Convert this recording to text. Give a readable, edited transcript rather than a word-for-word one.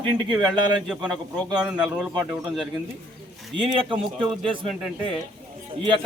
ఇంటింటికి వెళ్ళాలని చెప్పిన ఒక ప్రోగ్రాం నెల రోజుల పాటు ఇవ్వడం జరిగింది. దీని యొక్క ముఖ్య ఉద్దేశం ఏంటంటే ఈ యొక్క